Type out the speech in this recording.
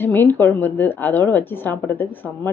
மீன் குழம்பு இருந்தது. அதோடு வச்சு சாப்பிட்றதுக்கு செம்ம.